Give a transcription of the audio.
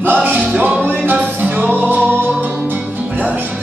Наш теплый костер пляшет.